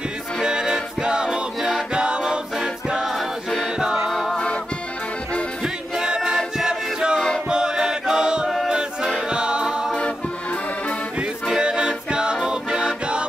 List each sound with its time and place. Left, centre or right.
0.4 s music: centre
2.0 s choir: centre
3.7 s music: centre
4.1 s music: centre
5.6 s music: centre
6.3 s choir: centre
7.2 s music: centre
7.4 s chant: centre
8.6 s music: centre
11.4 s music: centre